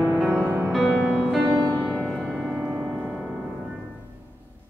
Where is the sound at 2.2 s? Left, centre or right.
Centre.